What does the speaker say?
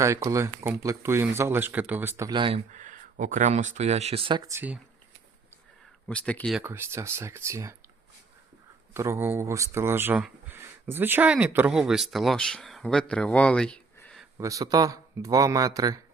І коли комплектуємо залишки, то виставляємо окремо стоящі секції. Ось такі, як ось ця секція торгового стелажа. Звичайний торговий стелаж, витривалий, висота 2 метри.